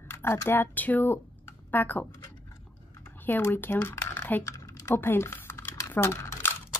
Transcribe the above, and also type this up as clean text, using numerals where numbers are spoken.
There are two buckle. Here we can take open it from.